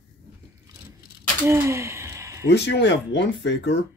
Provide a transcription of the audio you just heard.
At least you only have one faker.